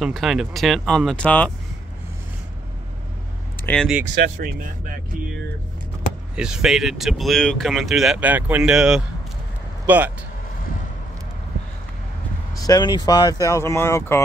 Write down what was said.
Some kind of tint on the top. And the accessory mat back here is faded to blue coming through that back window. But 75,000 mile car.